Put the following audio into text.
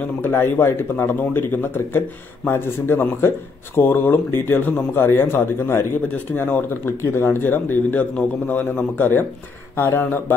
നമുക്ക് ലൈവായിട്ട് ഇപ്പോൾ നടന്നുകൊണ്ടിരിക്കുന്ന ക്രിക്കറ്റ് മാച്ചസിന്റെ നമുക്ക് സ്കോറുകളും ഡീറ്റെയിൽസും നമുക്ക് അറിയാൻ സാധിക്കുന്നതായിരിക്കും. ഇപ്പോൾ ജസ്റ്റ് ഞാൻ ഓർത്ത് ക്ലിക്ക് ചെയ്ത് കാണിച്ചു തരാം. ഇതിന്റെ അകത്ത് നോക്കുമ്പോൾ തന്നെ നമുക്കറിയാം ആരാണ്.